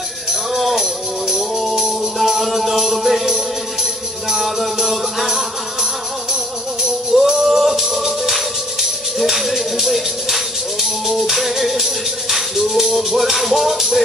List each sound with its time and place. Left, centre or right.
0.3 s music: centre